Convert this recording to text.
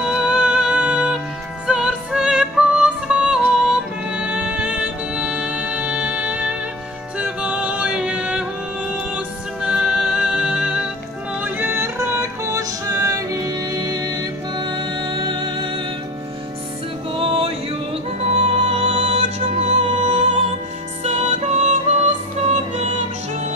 Zar si pozvao mene? Tvoje usne moje rekoše ime. Svoju lađu sada ostavljam.